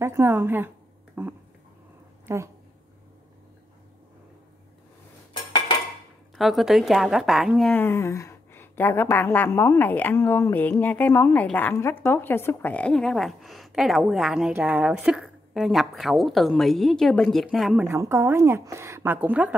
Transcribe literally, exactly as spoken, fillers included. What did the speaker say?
Rất ngon ha. Đây. Thôi cô Tư chào các bạn nha. Chào các bạn, làm món này ăn ngon miệng nha. Cái món này là ăn rất tốt cho sức khỏe nha các bạn. Cái đậu gà này là sức nhập khẩu từ Mỹ chứ bên Việt Nam mình không có nha. Mà cũng rất là